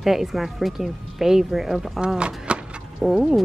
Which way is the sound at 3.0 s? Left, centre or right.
Centre.